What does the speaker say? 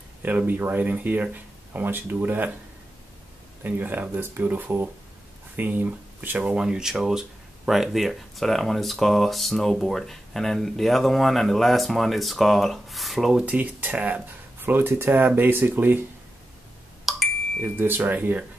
It'll be right in here. And once you do that, then you have this beautiful theme, whichever one you chose, right there. So that one is called Snowboard. And then the other one and the last one is called FloatyTab. FloatyTab basically is this right here.